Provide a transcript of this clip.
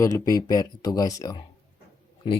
Wallpaper. Ito guys, oh. Click.